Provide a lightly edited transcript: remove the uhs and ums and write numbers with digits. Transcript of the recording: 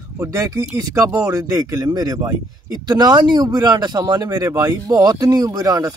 और देखी इसका बोर्ड देख ले मेरे भाई, इतना न्यू ब्रांड सामान है मेरे भाई, बहुत न्यू ब्रांड।